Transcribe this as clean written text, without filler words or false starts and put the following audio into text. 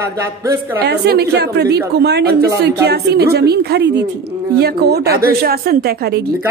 ऐसे में क्या प्रदीप कुमार ने 1981 में जमीन खरीदी थी? यह कोर्ट और प्रशासन तय करेगी।